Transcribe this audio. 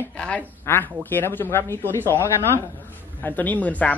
ขาย อ่ะโอเคนะผู้ชมครับนี่ตัวที่สองแล้วกันเนาะอันตัวนี้13,000